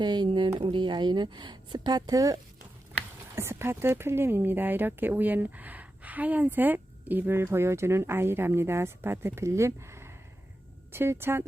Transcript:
있는 우리 아이는 스파트 필름입니다. 이렇게 위에는 하얀색 잎을 보여주는 아이랍니다. 스파트 필름.